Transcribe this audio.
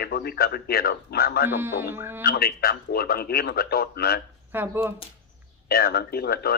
บ่มีกลับไปเกียร์ดอก มาตรงๆ เอาเลขสามตัว บางทีมันก็โต๊ดนะ ค่ะปู่ เออ บางทีมันก็โต๊ด